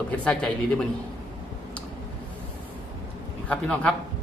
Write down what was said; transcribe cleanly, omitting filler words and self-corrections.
เผ็ดสะใจลีได้มื้อนี้ นี่ครับพี่น้องครับ